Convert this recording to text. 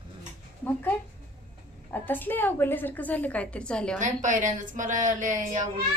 मग काय आताच लय अवघडल्यासारखं झालं, काहीतरी झालं. नाही, पहिल्यांदाच मला लय आवड.